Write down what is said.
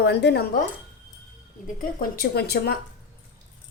வந்து நம்ம இதுக்கு கொஞ்சம் கொஞ்சமாக.